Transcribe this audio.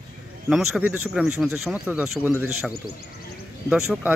নমস্কার প্রিয় দর্শক, গ্রামীণ সমাজের সমস্ত দর্শক বন্ধুদের স্বাগত। দর্শক,